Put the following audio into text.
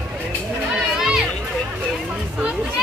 É 1, 2.